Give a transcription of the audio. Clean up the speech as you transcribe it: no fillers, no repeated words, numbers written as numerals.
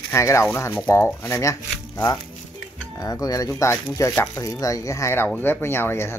Hai cái đầu nó thành một bộ anh em nhé. Đó. Có nghĩa là chúng ta cũng chơi cặp thì chúng ta cái hai cái đầu ghép với nhau này.